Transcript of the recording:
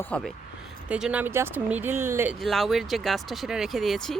হবে। তো এই জন্য আমি জাস্ট মিডিল লাউয়ের যে গাছটা সেটা রেখে দিয়েছি।